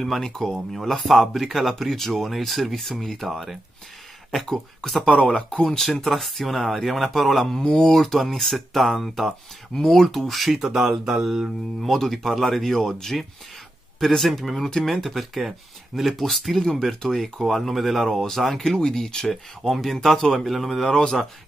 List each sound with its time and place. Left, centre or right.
0.0 s speech: centre
0.8 s speech: centre
2.9 s speech: centre
3.2 s speech: centre
9.8 s speech: centre
10.6 s speech: centre
11.9 s speech: centre
12.7 s speech: centre
18.8 s speech: left
19.7 s speech: centre
20.9 s speech: left